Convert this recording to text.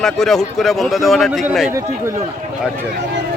না করে হুট করে বন্ধ দেওয়াটা ঠিক নাই। এটা ঠিক হইলো না। আচ্ছা।